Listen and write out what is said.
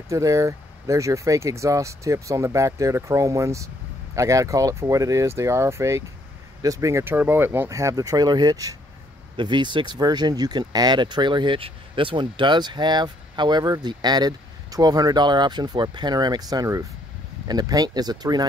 There, there's your fake exhaust tips on the back there, the chrome ones. I gotta call it for what it is. They are fake. This being a turbo, it won't have the trailer hitch. The V6 version, you can add a trailer hitch. This one does have, however, the added $1,200 option for a panoramic sunroof. And the paint is a 3.